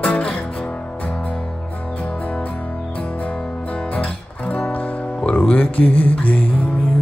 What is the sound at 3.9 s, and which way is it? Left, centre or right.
Music, left.